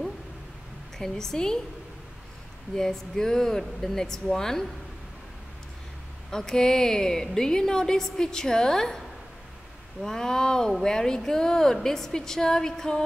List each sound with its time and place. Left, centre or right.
0.9 s a woman's voice: centre
2.7 s a woman's voice: centre
6.3 s a woman's voice: centre
10.0 s a woman's voice: centre